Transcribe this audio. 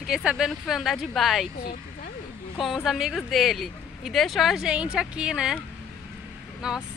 Fiquei sabendo que foi andar de bike. Com outros amigos. Com os amigos dele. E deixou a gente aqui, né? Nossa.